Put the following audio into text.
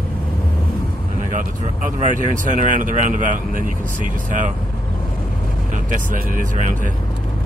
And I go up the road here and turn around at the roundabout, and then you can see just how desolate it is around here.